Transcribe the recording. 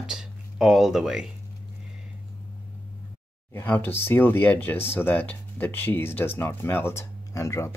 All the way. You have to seal the edges so that the cheese does not melt and drop.